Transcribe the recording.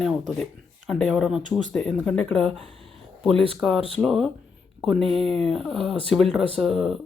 అవుతుంది. అంటే ఎవరైనా చూస్తే, ఎందుకంటే ఇక్కడ పోలీస్ కార్స్లో కొన్ని సివిల్ డ్రెస్.